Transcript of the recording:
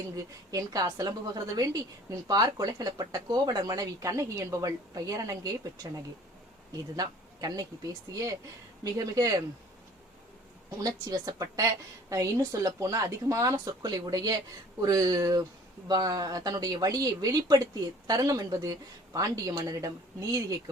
இங்கு என் கார் சிலம்பு பகர்த வேண்டி நின் பார் கொலைகளப்பட்ட கோவலர் மனைவி கண்ணகி என்பவள் பெயரணங்கே பெற்றனகே. இதுதான் கண்ணகி பேசிய மிக மிக உணர்ச்சி வசப்பட்ட, இன்னும் சொல்ல போனா அதிகமான சொற்களை உடைய ஒரு தன்னுடைய வழியை வெளிப்படுத்திய தருணம் என்பது பாண்டிய மன்னரிடம் நீதி கேட்க.